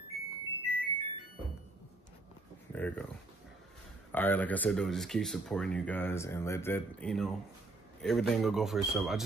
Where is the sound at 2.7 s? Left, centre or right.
Centre.